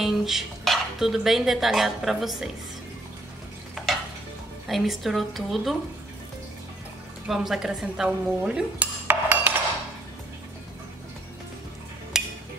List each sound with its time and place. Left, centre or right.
0.0 s dishes: centre
3.8 s stir: centre
4.6 s dishes: centre
7.2 s dishes: centre
9.0 s cutlery: right
12.1 s a sound: centre